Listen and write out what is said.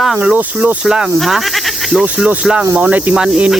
Lang, los-los lang ha. Los-los lang mao na timan-in.